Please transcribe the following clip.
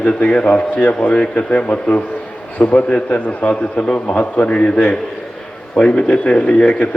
ಜೊತೆಗೆ ರಾಷ್ಟ್ರೀಯ ಭಾವೈಕ್ಯತೆ ಮತ್ತು ಸುಭದ್ರತೆಯನ್ನು ಸಾಧಿಸಲು ಮಹತ್ವ ನೀಡಿದೆ. ವೈವಿಧ್ಯತೆಯಲ್ಲಿ ಏಕತೆ.